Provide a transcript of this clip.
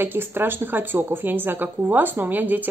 Таких страшных отеков. Я не знаю, как у вас, но у меня дети